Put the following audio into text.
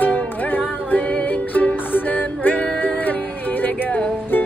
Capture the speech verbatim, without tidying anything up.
We're all anxious and ready to go.